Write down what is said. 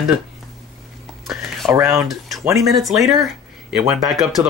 And around 20 minutes later, it went back up to the